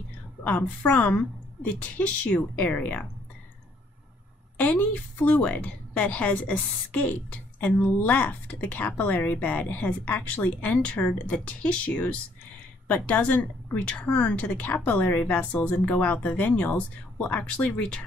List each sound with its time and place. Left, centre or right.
0.4 s a woman's voice: left
4.6 s a woman's voice: left